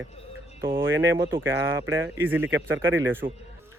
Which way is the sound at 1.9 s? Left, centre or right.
Right.